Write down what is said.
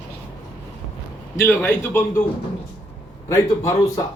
ఇలా రైతు బంధు, రైతు భరోసా.